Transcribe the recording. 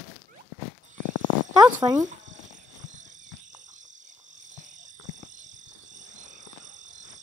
That was funny.